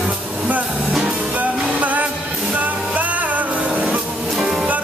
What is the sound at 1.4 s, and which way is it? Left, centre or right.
Music, right.